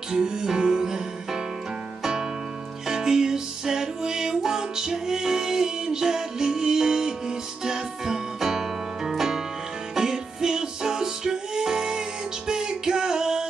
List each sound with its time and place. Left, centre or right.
0.1 s music: centre
2.9 s music: centre